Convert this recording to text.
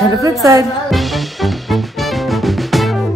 To the flip side.